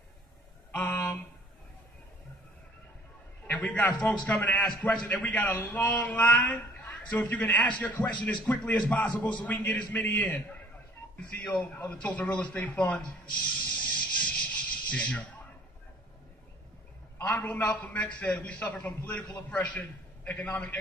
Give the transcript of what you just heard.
And we've got folks coming to ask questions, and we got a long line. So if you can ask your question as quickly as possible so we can get as many in. CEO of the Tulsa Real Estate Fund. Can't hear. Honorable Malcolm X said we suffer from political oppression, economic